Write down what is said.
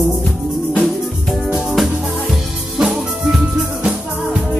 Gonna be just fine.